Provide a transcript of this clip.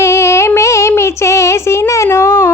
ఏమేమి చేసినను.